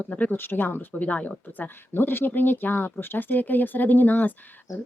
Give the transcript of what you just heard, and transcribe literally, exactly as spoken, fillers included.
От, наприклад, що я вам розповідаю от про це внутрішнє прийняття, про щастя, яке є всередині нас. Е,